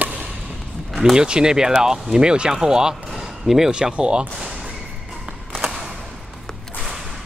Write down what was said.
你又去那边了啊！你没有向后啊！你没有向后啊！